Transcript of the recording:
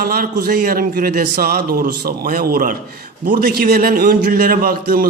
Kuzey yarımkürede sağa doğru sapmaya uğrar. Buradaki verilen öncüllere baktığımız